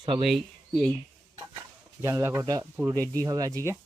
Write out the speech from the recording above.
সব এই জানলা কটা পুরো রেডি হবে আজকে।